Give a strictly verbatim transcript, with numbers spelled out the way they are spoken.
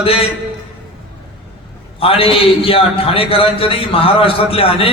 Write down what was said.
आणि या ठाणेकरांच्या नाही, महाराष्ट्रातल्या अनेक.